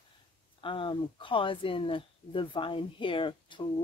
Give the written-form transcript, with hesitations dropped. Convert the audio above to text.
causing the vine here to